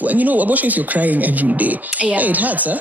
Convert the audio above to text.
And you know, abortion, if you're crying every day, hey, it hurts, huh?